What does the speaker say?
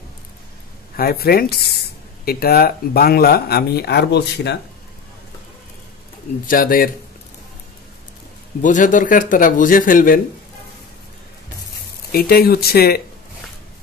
Hi friends, এটা বাংলা, আমি আর বলছি না, যাদের বোঝা দরকার তারা বুঝে ফেলবেন। এটাই হচ্ছে।